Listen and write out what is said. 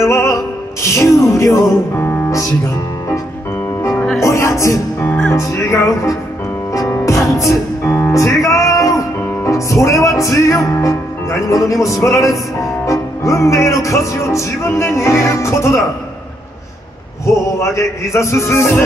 は給料。違う。おやつ。違う。パンツ。違う。それは自由。何者にも縛られず、運命の舵を自分で握ることだ。帆を上げいざ進め。